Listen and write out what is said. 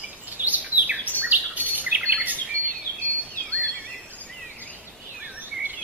(no speech)